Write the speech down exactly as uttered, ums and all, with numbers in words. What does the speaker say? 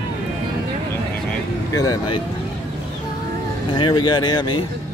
G'day, mate. And here we got Amy.